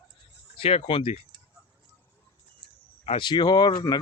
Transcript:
છેક સુધી. આ શિહોર.